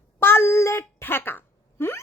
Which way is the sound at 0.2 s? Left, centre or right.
Left.